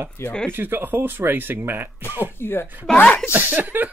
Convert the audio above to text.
Yeah. Which has got a horse racing match. Oh, yeah. Match!